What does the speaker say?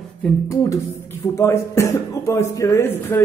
C'est une poudre qu'il faut pas respirer, c'est très.